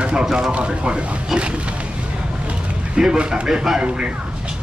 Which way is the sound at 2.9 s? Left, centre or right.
Right.